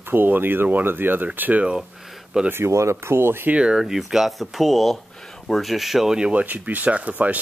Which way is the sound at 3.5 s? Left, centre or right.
Centre.